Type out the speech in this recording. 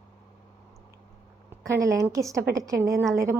കണ്ടില്ലേ, എനിക്ക് ഇഷ്ടപ്പെട്ടിട്ടുണ്ട്. നല്ലൊരു.